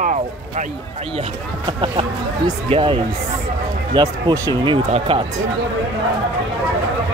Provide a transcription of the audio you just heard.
Wow. This guy is just pushing me with a cart.